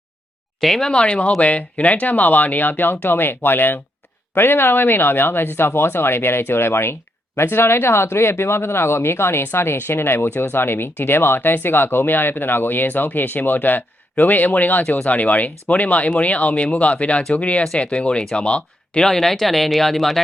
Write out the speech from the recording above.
ဒိန်းမတ်မှာနေမဟုတ်ပဲ United မှာပါနေရာပြောင်းတော့မဲ့ Højlund။ ပရိသတ်များအားလုံးမင်္ဂလာများ Manchester Force ကနေပြန်လည်ကြိုလိုက်ပါတယ်။ Manchester United ဟာသူတို့ရဲ့ပြင်ပပြဿနာကိုအမြစ်ကနေစတင်ရှင်းလင်းနိုင်ဖို့ကြိုးစားနေပြီးဒီထဲမှာတိုက်စစ်ကဂိုးမရတဲ့ပြဿနာကိုအရင်ဆုံးဖြေရှင်းဖို့အတွက် Ruben Amorim ကကြိုးစားနေပါတယ်။ Sporting မှာ Amorim ရဲ့အောင်မြင်မှုက Victor Gyökeres ရဲ့သွင်းဂိုးတွေကြောင့်ပါ။ဒီတော့ United လည်းနေရာဒီမှာတိုက်